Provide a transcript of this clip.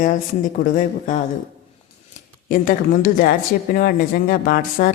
తిరగాల్సింది కుడివైపు కాదు. ఇంతకు ముందు దారి చెప్పినవాడు నిజంగా బాటసారి.